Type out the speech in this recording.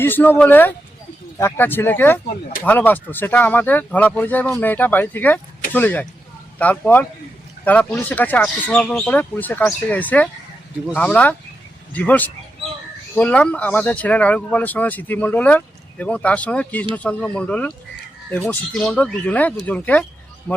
কৃষ্ণ বলে একটা ছেলেকে ভালোবাসতো, সেটা আমাদের ধরা পড়ে যায় এবং মেয়েটা বাড়ি থেকে চলে যায়। তারপর তারা পুলিশের কাছে আত্মসমর্পণ করে পুলিশের কাছ থেকে এসে আমরা ডিভোর্স করলাম আমাদের ছেলে নাড়ুগোপালের সঙ্গে স্মৃতি মণ্ডলের এবং তার সঙ্গে কৃষ্ণচন্দ্র মণ্ডল এবং স্মৃতি মণ্ডল দুজনে দুজনকে।